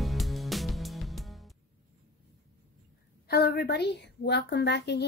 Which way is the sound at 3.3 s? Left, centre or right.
Left.